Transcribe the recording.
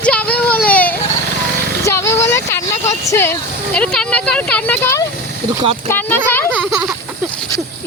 যাবে বলে, যাবে বলে কান্না করছে। একটু কান্না কর, কান্না কর, একটু কান্না কর।